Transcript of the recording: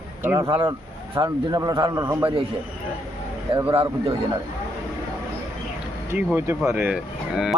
কাল দিনের বেলা 9:30টার সময় বাইরে হয়েছে, এরপর আর খুঁজতে হয়েছে না। কি হইতে পারে?